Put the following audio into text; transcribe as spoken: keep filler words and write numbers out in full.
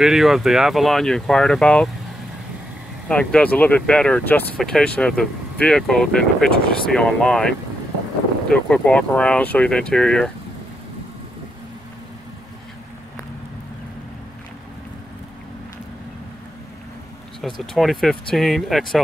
Video of the Avalon you inquired about. It does a little bit better justification of the vehicle than the pictures you see online. Do a quick walk around, show you the interior. So it's the twenty fifteen X L.